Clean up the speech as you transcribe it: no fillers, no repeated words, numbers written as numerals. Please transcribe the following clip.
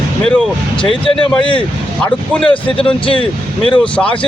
మీరు చైతన్యమై అడుక్కునే స్థితి నుంచి మీరు.